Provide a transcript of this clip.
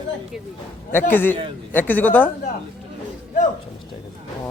এক কেজি, এক কেজি কত?